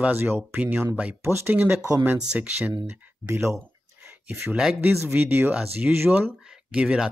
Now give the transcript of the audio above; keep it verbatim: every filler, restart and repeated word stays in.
Us your opinion by posting in the comment section below. If you like this video, as usual, give it a